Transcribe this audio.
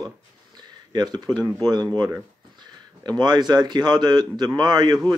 You have to put in boiling water. And why is that? Ki hada demar Yehuda.